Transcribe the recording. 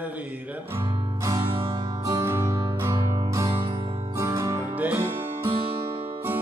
Hier in. D.